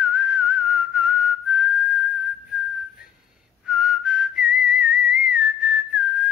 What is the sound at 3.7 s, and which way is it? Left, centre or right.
Whistling, centre.